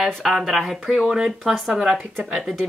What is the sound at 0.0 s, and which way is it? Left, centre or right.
Speech, centre.